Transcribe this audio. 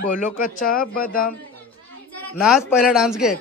बोलो कच्चा बदाम. नाच, पहिला डान्स घे.